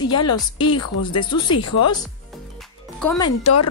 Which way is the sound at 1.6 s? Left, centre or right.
Left.